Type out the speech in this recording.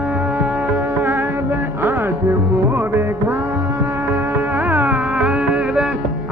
आज मोरे घर।